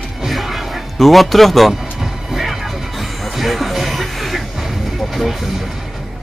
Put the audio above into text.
Doe wat terug dan. Hij is leeg, man. Ik moet een patroon vinden.